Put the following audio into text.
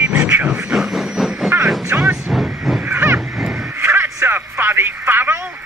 Chuffed up. Hello, Thomas. That's a funny funnel.